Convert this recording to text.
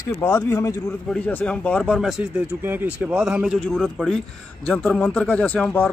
इसके बाद भी हमें ज़रूरत पड़ी, जैसे हम बार बार मैसेज दे चुके हैं कि इसके बाद हमें जो ज़रूरत पड़ी जंतर मंतर का, जैसे हम बार।